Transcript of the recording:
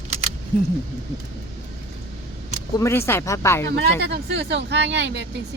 กูไม่ได้ใส่ผ้าใบ แต่มันน่าจะต้องซื้อส่งค่าใหญ่แบบจัง